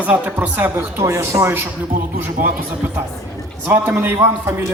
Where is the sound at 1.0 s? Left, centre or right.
Right.